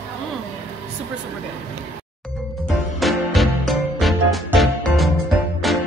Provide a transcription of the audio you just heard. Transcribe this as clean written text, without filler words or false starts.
Super, super good.